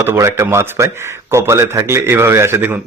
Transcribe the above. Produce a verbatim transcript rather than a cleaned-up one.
কত বড় একটা মাছ পাই, কপালে থাকলে এভাবে আসে। দেখুন।